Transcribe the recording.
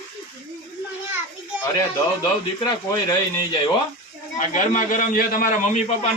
અરે દવ દવ દીકરા, કોઈ રહી નહીં જાય હો. આ ગરમા ગરમ છે, તમારા મમ્મી પપ્પા.